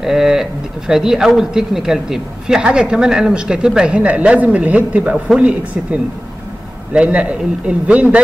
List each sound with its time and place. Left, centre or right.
0.0 s speech: centre